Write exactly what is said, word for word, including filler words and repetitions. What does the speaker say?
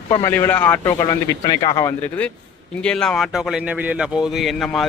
மலிவில் ஆட்டோக்கள் வந்து விற்பனைக்காக வந்திருக்குது. இங்கெல்லாம் ஆட்டோக்கள் என்ன விலையில் போகுது, என்ன மாதிரி.